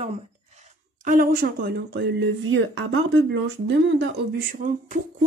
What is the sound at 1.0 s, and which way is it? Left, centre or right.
Speech, right.